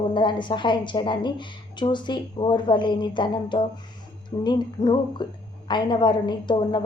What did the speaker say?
ఉన్నదాన్ని సహాయం చేయడాన్ని చూసి ఓర్వలేని తనంతో నువ్వు అయిన వారు నీతో ఉన్న.